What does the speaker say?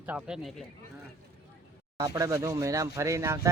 તાપે ને એટલે. આપણે બધું મેળામાં ફરીને આવતા.